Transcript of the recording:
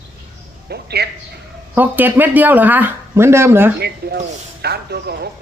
67 67เม็ดเดียวเหรอคะ เหมือนเดิมเหรอ เม็ดเดียวสามตัวก็หก